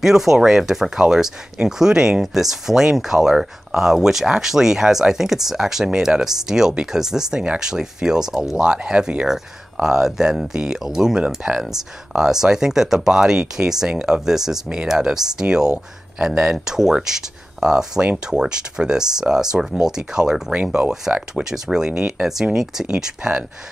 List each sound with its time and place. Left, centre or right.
0.0 s speech: centre